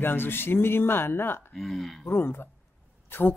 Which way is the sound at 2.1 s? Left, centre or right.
Left.